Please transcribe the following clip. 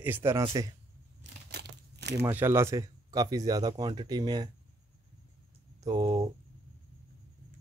इस तरह से ये माशाल्लाह से काफ़ी ज़्यादा क्वांटिटी में है। तो।